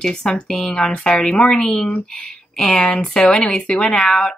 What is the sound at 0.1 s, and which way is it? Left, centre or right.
Speech, centre.